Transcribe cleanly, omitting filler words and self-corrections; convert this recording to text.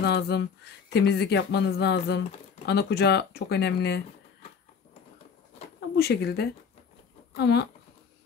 Lazım. Temizlik yapmanız lazım. Ana kucağı çok önemli. Bu şekilde. Ama.